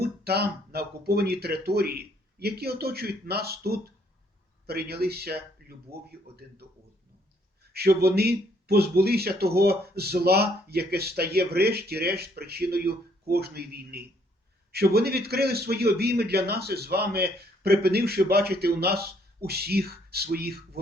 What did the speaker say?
Там, на окупованій території, які оточують нас тут, перейнялися любов'ю один до одного, щоб вони позбулися того зла, яке стає врешті-решт причиною кожної війни, щоб вони відкрили свої обійми для нас із вами, припинивши бачити у нас усіх своїх ворогів.